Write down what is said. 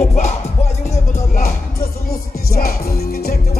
While you living a lie, just to loosen your job, so you can check the.